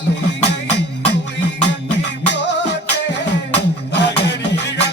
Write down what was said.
தகடிகள்.